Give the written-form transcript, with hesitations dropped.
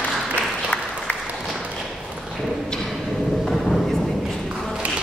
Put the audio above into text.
Este niște.